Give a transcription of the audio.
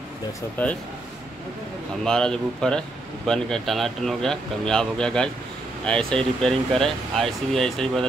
देख सकते हैं हमारा जो वूफर है बन के टनाटन हो गया, कामयाब हो गया गाइस। ऐसे ही रिपेयरिंग करें, ऐसे भी ऐसे ही बदल।